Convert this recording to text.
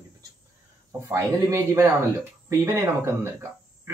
അപ്പൊ final image ഇവനാണല്ലോ. അപ്പൊ ഇവനെ നമുക്കൊന്ന് എടുക്കാം.